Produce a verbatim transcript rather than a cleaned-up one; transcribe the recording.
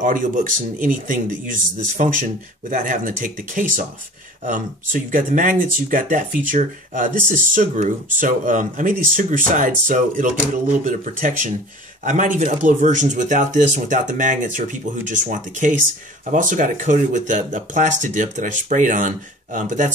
Audiobooks and anything that uses this function without having to take the case off. Um, so you've got the magnets, you've got that feature. Uh, this is Sugru, so um, I made these Sugru sides so it'll give it a little bit of protection. I might even upload versions without this and without the magnets for people who just want the case. I've also got it coated with the, the Plasti-Dip that I sprayed on, um, but that's